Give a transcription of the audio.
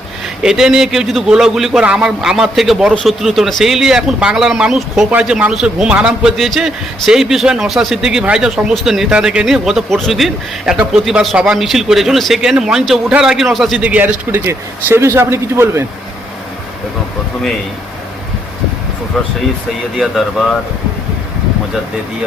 এটা নিয়ে কেউ যদি গোলাগুলি করে আমার থেকে বড় শত্রু হতে পারে। সেই নিয়ে এখন বাংলার মানুষ খোপায় যে মানুষের ঘুম হারাম করে দিয়েছে। সেই বিষয়ে নওশাদ সিদ্দিকী ভাইজান সমস্ত নেতাদেরকে নিয়ে গত পরশুদিন একটা প্রতিবাদ সভা মিছিল করেছিল। সেখানে মঞ্চে ওঠার আগে নওশাদ সিদ্দিকী অ্যারেস্ট করেছে। সে বিষয়ে আপনি কিছু বলবেন? দেখুন, প্রথমেই ফুরফুরা শরীফ সৈয়দিয়া দরবার মুজাদ্দেদিয়া।